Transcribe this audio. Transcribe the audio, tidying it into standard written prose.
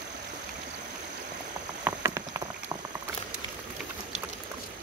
(no speech)